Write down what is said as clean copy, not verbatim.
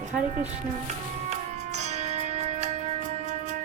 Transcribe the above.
Hare Krishna.